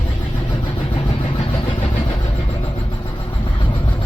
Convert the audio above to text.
(no speech)